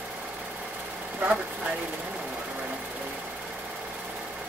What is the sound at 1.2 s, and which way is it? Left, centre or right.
Vehicle, right.